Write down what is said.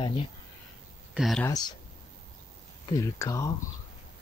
Teraz tylko.